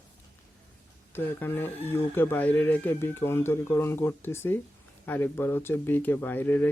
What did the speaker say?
তো এখানে ইউকে বাইরে রেখে বিকে অন্তরীকরণ করতেছি, আরেকবার হচ্ছে বিকে বাইরে।